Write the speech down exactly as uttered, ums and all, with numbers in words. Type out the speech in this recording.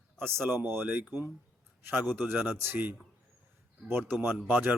আসসালামু আলাইকুম, স্বাগত জানাচ্ছি বর্তমান বাজার।